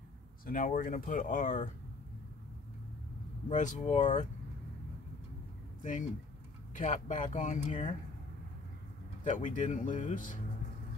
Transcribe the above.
So now we're going to put our reservoir thing cap back on here that we didn't lose.